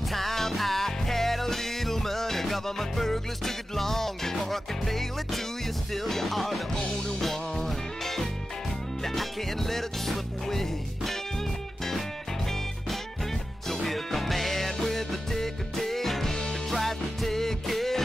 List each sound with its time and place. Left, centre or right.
0.1 s music: centre
13.8 s music: centre